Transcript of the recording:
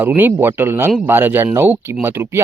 દારૂની બોટલ નંગ 12,009, કિંમત રૂપિયા.